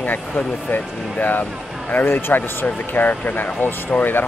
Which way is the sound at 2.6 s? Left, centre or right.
Left.